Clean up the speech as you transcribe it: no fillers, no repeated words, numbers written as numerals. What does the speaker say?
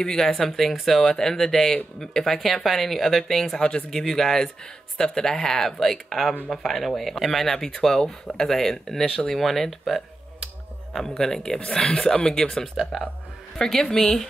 Give you guys something. So at the end of the day, if I can't find any other things, I'll just give you guys stuff that I have. Like, I'm gonna find a way. It might not be 12 as I initially wanted, but I'm gonna give some stuff out. Forgive me.